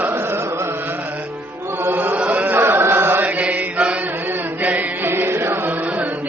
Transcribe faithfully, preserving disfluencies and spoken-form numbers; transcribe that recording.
ஓ.